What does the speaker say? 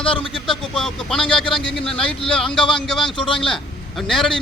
ஆதாரம் வைக்கிறத பணம் கேட்குறாங்க. இங்கே நைட்டில் அங்கே வா இங்கே வாங்க சொல்கிறாங்களே. நேரடி.